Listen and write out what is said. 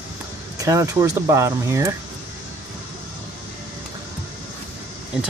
Kind of towards the bottom here. And